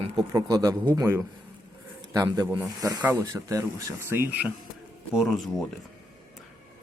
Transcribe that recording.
Попрокладав гумою, там, де воно торкалося, терлося, все інше, порозводив.